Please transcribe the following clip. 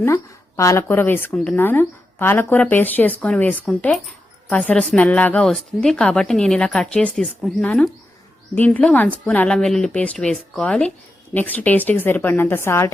పాలకూర వేసుకుంటున్నాను. పాలకూర పేస్ట్ చేసుకొని వేసుకుంటే పసరు స్మెల్ లాగా వస్తుంది కాబట్టి నేను ఇలా కట్ చేసి తీసుకుంటున్నాను. దీంట్లో 1 స్పూన్ అల్లం వెల్లుల్లి పేస్ట్ వేసుకోవాలి. నెక్స్ట్ టేస్ట్కి సరిపడినంత సాల్ట్.